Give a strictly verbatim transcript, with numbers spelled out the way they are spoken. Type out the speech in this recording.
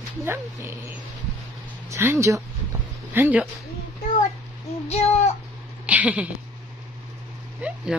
Lamig. Sanjo. Sanjo. Jo.